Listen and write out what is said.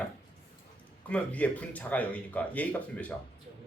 그러면 위에 분자가 0이니까 얘의 값은 몇이야?